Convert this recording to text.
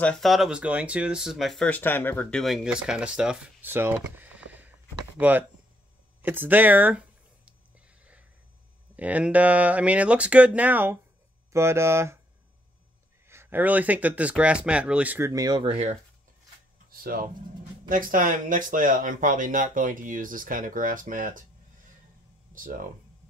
I thought I was going to. This is my first time ever doing this kind of stuff, so, but it's there, and I mean, it looks good now, but I really think that this grass mat really screwed me over here. So next time, next layout, I'm probably not going to use this kind of grass mat. So.